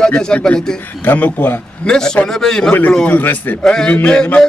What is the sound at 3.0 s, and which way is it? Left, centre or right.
Speech, left.